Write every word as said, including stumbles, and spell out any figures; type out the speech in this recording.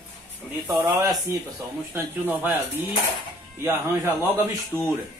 O litoral é assim, pessoal. No instantinho nós vai ali e arranja logo a mistura.